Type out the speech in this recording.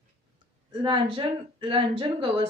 Ranjangaon.